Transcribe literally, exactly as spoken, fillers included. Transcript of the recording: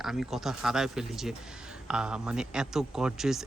আমি কথা হারায় ফেলি যে মানে এত গর্জিয়াস।